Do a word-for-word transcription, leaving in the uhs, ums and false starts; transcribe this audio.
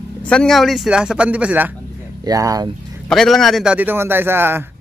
Saan nga ulit sila? Sa Pandi ba sila? Yan. Pakita lang natin to. Dito muna tayo sa